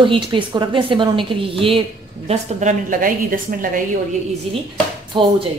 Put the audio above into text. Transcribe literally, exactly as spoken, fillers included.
Heat पे इसको रख दें सिमर होने के लिए। ये दस पंद्रह मिनट लगाएगी, दस मिनट लगाएगी और ये इजीली थॉ हो जाएगी।